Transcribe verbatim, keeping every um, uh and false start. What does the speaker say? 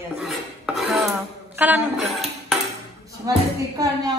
Da, ca la nuntă. Și mai ales că e carnea.